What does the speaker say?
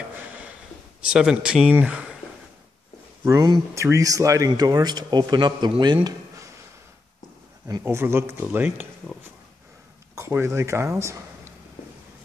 17 room, 3 sliding doors to open up the wind and overlook the lake of Koyie Lake Isles.